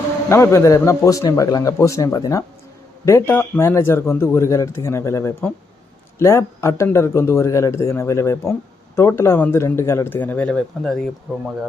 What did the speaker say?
நம்ம இப்போ இந்த எப்படின்னா போஸ்ட் நேம் பார்க்கலாங்க. போஸ்ட் நேம் பார்த்தீங்கன்னா டேட்டா மேனேஜருக்கு வந்து ஒரு கால் இடத்துக்கான வேலை வாய்ப்பும், லேப் அட்டெண்டருக்கு வந்து ஒரு கால் இடத்துக்கான வேலை வாய்ப்பும், டோட்டலாக வந்து ரெண்டு கால் இடத்துக்கான வேலை வாய்ப்பு வந்து அதிகபூர்வமாக.